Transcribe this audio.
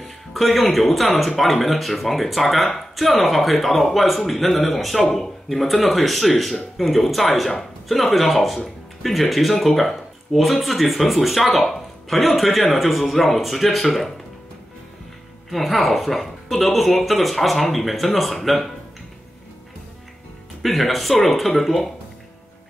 可以用油炸呢去把里面的脂肪给炸干，这样的话可以达到外酥里嫩的那种效果。你们真的可以试一试，用油炸一下，真的非常好吃，并且提升口感。我是自己纯属瞎搞，朋友推荐的，就是让我直接吃的。太好吃了！不得不说，这个茶肠里面真的很嫩，并且呢瘦肉特别多。